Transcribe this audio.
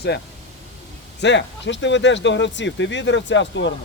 Це. Що ж ти ведеш до гравців? Ти від гравця в сторону.